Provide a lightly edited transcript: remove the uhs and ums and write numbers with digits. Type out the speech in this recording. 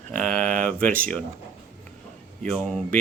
version. Yung